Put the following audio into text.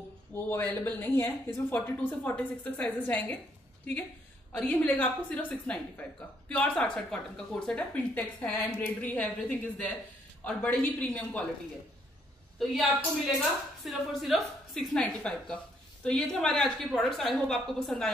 वो अवेलेबल नहीं है। इसमें 42 से 46 तक साइजेस जाएंगे, ठीक है। और ये मिलेगा आपको सिर्फ 695 का। प्योर 60-60 कॉटन का कोट सेट है, पिंटेक्स है, एम्ब्रॉयडरी है, everything is there और बड़े ही प्रीमियम क्वालिटी है। तो ये आपको मिलेगा सिर्फ और सिर्फ 695 का। तो ये थे हमारे आज के products. I hope आपको पसंद आए।